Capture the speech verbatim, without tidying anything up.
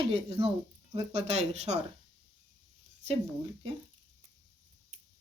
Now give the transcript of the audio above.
Далі знову викладаю шар цибульки.